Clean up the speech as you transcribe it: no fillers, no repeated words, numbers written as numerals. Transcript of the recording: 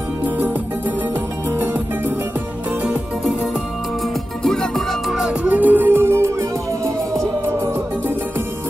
Kula, kula, kula.